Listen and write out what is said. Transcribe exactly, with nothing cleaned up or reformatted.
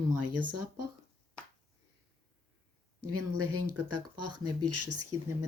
Має запах. Він легенько так пахне більше східними.